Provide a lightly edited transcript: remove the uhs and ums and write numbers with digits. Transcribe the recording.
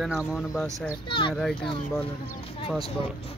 मेरा नाम मोहन अब्बास है, मैं right hand bowler हूँ, फास्ट बॉलर।